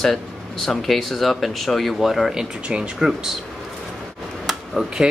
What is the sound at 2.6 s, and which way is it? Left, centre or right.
Speech, centre.